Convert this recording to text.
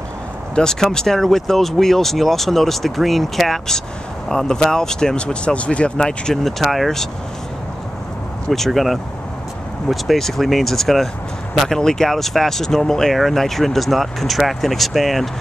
It does come standard with those wheels, and you'll also notice the green caps on the valve stems, which tells us we have nitrogen in the tires, which basically means it's not going to leak out as fast as normal air, and nitrogen does not contract and expand.